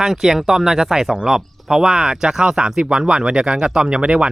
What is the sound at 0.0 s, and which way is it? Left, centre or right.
Speech, centre.